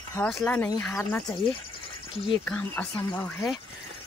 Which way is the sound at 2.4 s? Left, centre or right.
Centre.